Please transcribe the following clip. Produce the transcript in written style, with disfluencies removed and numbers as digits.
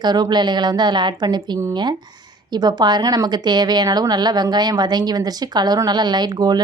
கருவேப்பிலை இலைகளை வந்து அதில் ஆட் பண்ணிப்பீங்க. இப்போ பாருங்கள், நமக்கு தேவையான அளவு நல்லா வெங்காயம் வதங்கி வந்துருச்சு. கலரும் நல்லா லைட் கோல்டன்.